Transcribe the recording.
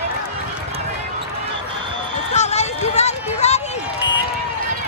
Let's go, ladies. Be ready, be ready.